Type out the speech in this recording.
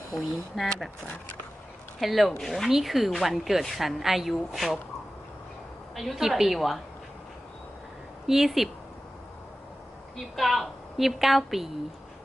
อุ้ยหน้าแบบว่า ฮัลโหล นี่คือวันเกิดฉันอายุครบ อายุเท่า กี่ ไหร่ ปีวะ20 29 29 ปี